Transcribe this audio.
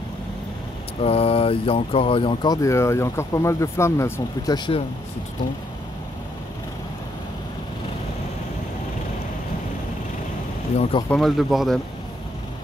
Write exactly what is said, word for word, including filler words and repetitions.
Euh, il y a encore, il y a encore des, il y a encore pas mal de flammes, mais elles sont un peu cachées, hein. C'est tout en haut. Il y a encore pas mal de bordel.